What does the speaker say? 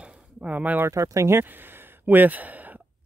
Mylar tarp thing here with